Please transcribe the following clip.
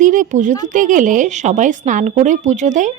মন্দিরে পুজো দিতে গেলে সবাই স্নান করে পুজো দেয়।